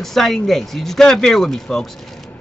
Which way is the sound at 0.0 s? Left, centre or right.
Centre.